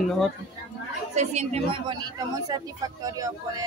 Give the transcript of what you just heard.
Nosotros. Se siente muy bonito, muy satisfactorio poder.